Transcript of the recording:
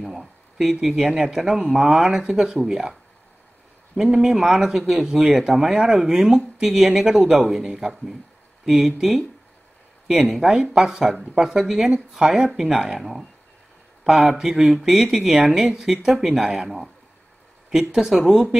ප්‍රීතිය කියන්නේ ඇත්තටම මානසික සුවයක්. මෙන්න මේ මානසික සුවය තමයි අර විමුක්ති කියන එකට උදව් වෙන එකක් මේ. ප්‍රීති කියන එකයි පස්සද්ධි. පස්සද්ධි කියන්නේ කය පිනා යනවා. ප්‍රීති කියන්නේ සිත පිනා යනවා. චිත්ත ස්වරූපේ.